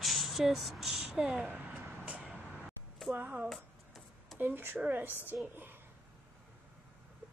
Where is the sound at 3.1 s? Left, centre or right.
Right.